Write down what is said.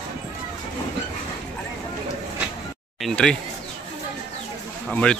Entry. Amrit.